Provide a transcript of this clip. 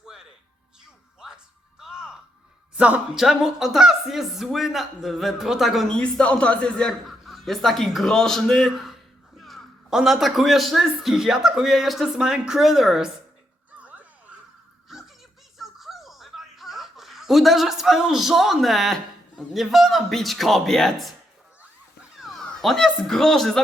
Wedding. You what? Ah! Czemu on teraz jest zły na protagonista? On teraz jest jak... Jest taki groźny. On atakuje wszystkich i atakuje jeszcze Smiling Critters. How can you be so cruel? Uderzył swoją żonę! Nie wolno bić kobiet! On jest groźny.